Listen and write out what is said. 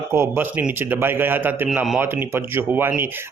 બસની નીચે દબાઈ ગયા હતા. તેમના મોત નીપજ્યું હોવાની.